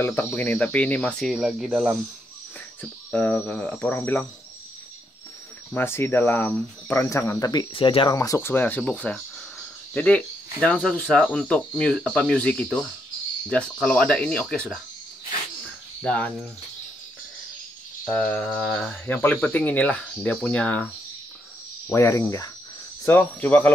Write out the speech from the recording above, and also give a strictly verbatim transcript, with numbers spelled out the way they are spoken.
Letak begini, tapi ini masih lagi dalam, uh, apa orang bilang, masih dalam perancangan, tapi saya jarang masuk sebenarnya, sibuk saya. Jadi jangan susah-susah untuk mu-, apa, music itu. Just kalau ada ini okey sudah. Dan, uh, yang paling penting inilah dia punya wiring dia. So cuba kalau